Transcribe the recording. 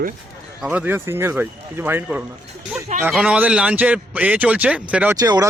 আমরা দুজন সিঙ্গেল ভাই, কিছু মাইন্ড করো না। এখন আমাদের লাঞ্চের এ চলছে, সেটা হচ্ছে ওরা।